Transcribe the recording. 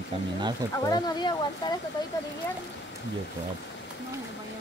Contaminarse. Ahora no había aguantar esto todito el invierno. Yo creo.